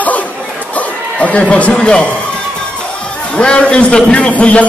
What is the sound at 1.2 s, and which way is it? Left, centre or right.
Speech, centre.